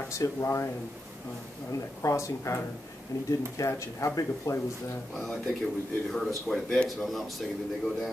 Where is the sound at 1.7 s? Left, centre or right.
Left.